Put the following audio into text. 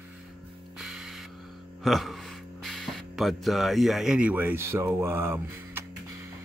But yeah, anyway, so.